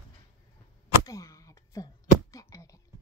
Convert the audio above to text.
Bad phone. Bad. Okay.